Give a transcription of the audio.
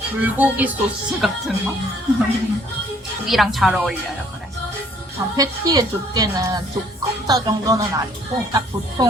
불고기 소스 같은 맛? 고기랑 잘 어울려요. 그래서. 패티의 두께는 두껍다 정도는 아니고 딱 보통.